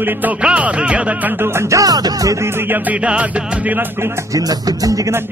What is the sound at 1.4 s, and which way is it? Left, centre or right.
Music, right.